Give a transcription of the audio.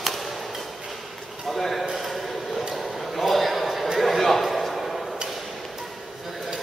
好对。有。